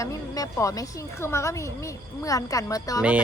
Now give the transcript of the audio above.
มีแม่ปอแม่คิงคือมันก็มีเหมือนกันหมดแต่ว่า แม่